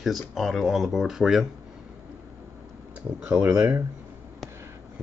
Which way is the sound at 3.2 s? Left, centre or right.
Right.